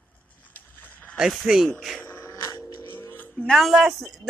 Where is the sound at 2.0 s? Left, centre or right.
Left.